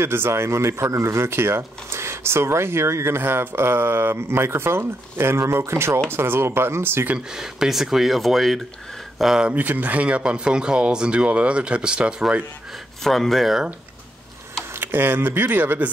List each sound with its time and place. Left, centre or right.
0.0 s speech: right
6.0 s speech: right
7.2 s speech: centre
9.5 s speech: right; by 12.4 s centre
13.0 s speech: centre
14.8 s speech: right